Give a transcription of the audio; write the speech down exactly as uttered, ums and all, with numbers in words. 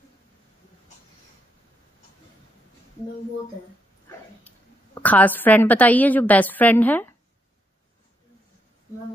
Ma'am बहुत है। खास फ्रेंड बताइए जो बेस्ट फ्रेंड है। मैम।